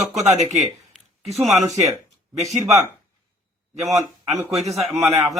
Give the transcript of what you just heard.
দক্ষতা দেখে কিছু মানুষের বেশিরভাগ, যেমন আমি কইতে চাই, মানে আপনার।